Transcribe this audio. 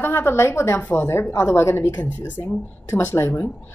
I don't have to label them further, otherwise it's going to be confusing, too much labeling.